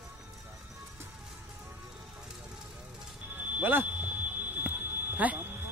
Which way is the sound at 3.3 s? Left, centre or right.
Right.